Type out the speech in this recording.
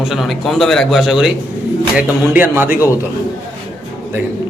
সমস্যা না, অনেক কম দামে রাখবো আশা করি। এটা একটা মুন্ডিয়ান মাদি কবুতর, দেখেন।